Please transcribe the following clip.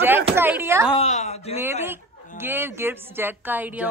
Jack's idea? हाँ, मे be ये gifts Jack का आइडिया।